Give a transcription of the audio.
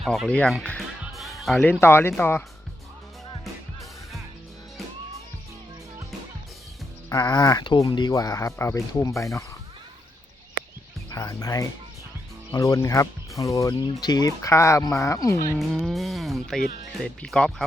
ออกหรือยัง เล่นต่อเล่นต่อ ทุ่มดีกว่าครับ เอาเป็นทุ่มไปเนาะ ผ่านมาให้ น้องลนครับน้องลนชีฟข้ามมา ติดเสร็จพี่ก๊อฟครับ